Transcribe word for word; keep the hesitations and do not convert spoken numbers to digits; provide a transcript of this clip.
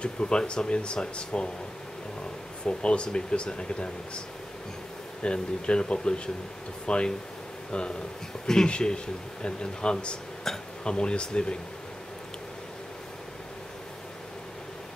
To provide some insights for uh, for policymakers and academics and the general population to find uh, appreciation and enhance harmonious living.